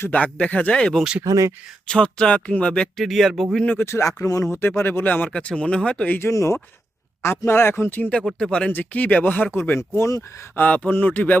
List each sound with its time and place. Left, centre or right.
0.1 s speech: left
1.2 s speech: right
1.9 s speech: centre
3.0 s speech: centre
3.8 s speech: left
4.5 s speech: left
5.3 s speech: centre
6.1 s speech: left
8.4 s speech: centre
8.7 s speech: left
9.6 s speech: left
10.5 s speech: left